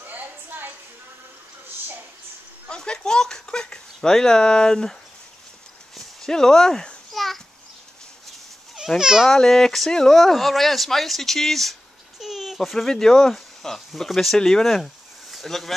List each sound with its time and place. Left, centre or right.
0.0 s a sound: right
2.7 s speech: centre
5.9 s speech: centre
8.7 s a child's voice: centre
9.3 s speech: centre